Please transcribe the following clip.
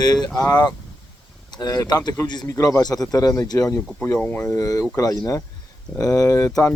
A tamtych ludzi zmigrować na te tereny, gdzie oni okupują Ukrainę. Tam.